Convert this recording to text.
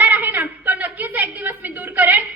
आहे ना, तो नक्कीच एक दिवस मी दूर करेन.